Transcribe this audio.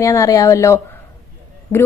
എങ്ങനെയാണെന്നറിയാമല്ലോ.